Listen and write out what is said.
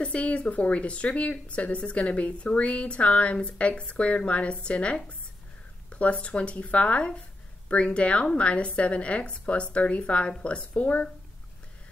Before we distribute. So this is going to be 3 times x squared minus 10x plus 25. Bring down minus 7x plus 35 plus 4.